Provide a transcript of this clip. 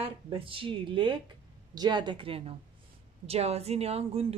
بە چی لێک جیا دەکرێنەوە؟ جیاوازی نێوان گوند.